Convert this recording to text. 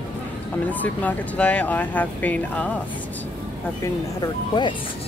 I'm in the supermarket today. I have been asked, had a request.